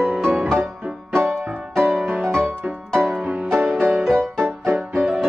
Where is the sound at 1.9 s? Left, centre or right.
Centre.